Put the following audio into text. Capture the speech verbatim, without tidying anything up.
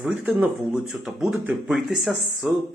Вийдете на вулицю та будете битися з.